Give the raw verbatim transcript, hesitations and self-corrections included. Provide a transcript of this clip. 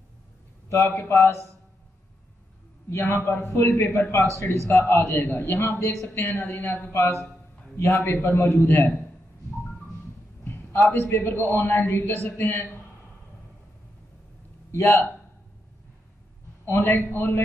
तो आपके पास यहाँ पर फुल पेपर पाक स्टडीज़ का आ जाएगा। यहाँ आप देख सकते हैं नाज़रीन, आपके पास यहाँ पेपर मौजूद है। आप इस पेपर को ऑनलाइन रीड कर सकते हैं या ऑनलाइन ऑनलाइन।